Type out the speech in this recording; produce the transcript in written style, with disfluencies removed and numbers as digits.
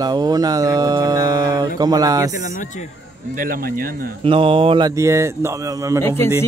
La 1, 2, como las 10 de la noche. De la mañana. No, las 10. No, me confundí.